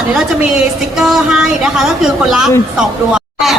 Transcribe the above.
เดี๋ยวเราจะมีสติกเกอร์ให้นะคะ ก็คือคนละ 2 ดวง